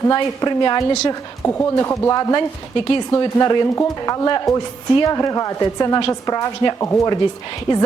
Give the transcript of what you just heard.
Найпреміальніших кухонних обладнань, які існують на ринку. Але ось ці агрегати – це наша справжня гордість. І